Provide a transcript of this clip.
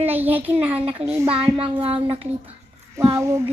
रही है कि नकली बाल मंगवाओ, नकली बाल मंगवाओ। वो।